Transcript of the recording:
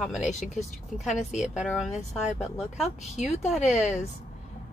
Combination, because you can kind of see it better on this side, but look how cute that is.